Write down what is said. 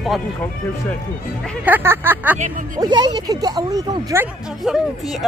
Cocktail circle. Oh yeah, you could get a legal drink or something to eat.